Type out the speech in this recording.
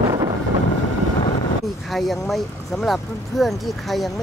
ที่ใครยังไม่สำหรับเพื่อนๆที่ใครยังไม่